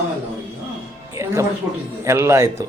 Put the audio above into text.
ಎಲ್ಲ ಆಯಿತು.